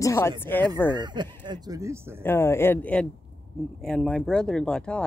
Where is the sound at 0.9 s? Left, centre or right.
Centre.